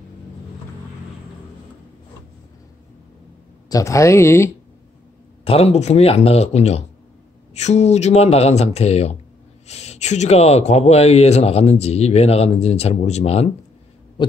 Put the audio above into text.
자, 다행히 다른 부품이 안 나갔군요. 휴즈만 나간 상태예요. 휴즈가 과부하에 의해서 나갔는지 왜 나갔는지는 잘 모르지만.